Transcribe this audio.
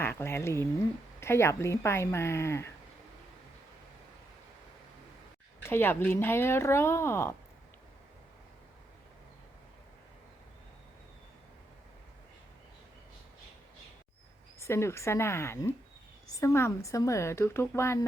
ากและลิ้น ขยับลิ้นไปมา ขยับลิ้นให้รอบ สนุกสนาน สม่ำเสมอทุกๆวัน